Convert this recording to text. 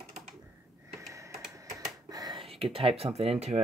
You could type something into